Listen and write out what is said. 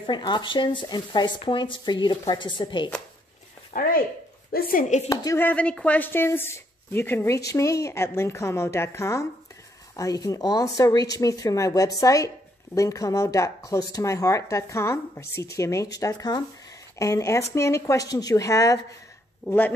Different options and price points for you to participate. All right, listen, if you do have any questions, you can reach me at lyncomeau.com. You can also reach me through my website, lyncomeau.closetomyheart.com or ctmh.com, and ask me any questions you have. Let